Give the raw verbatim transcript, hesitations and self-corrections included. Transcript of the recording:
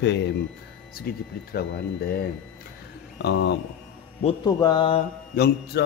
에프엠 쓰리디 프린트라고 하는데, 어, 모터가 영.